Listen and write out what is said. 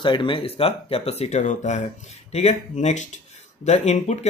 Side में इसका capacitor होता है, ठीक है। Next, the input.